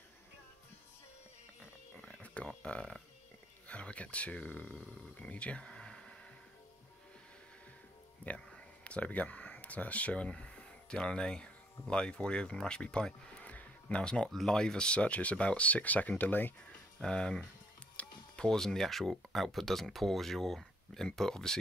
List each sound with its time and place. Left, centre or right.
2.4 s speech: left
5.3 s a sound: left
8.3 s speech: left
13.4 s a sound: left
14.3 s speech: centre; by 16.5 s left
17.0 s speech: centre
18.0 s music: left
18.4 s speech: centre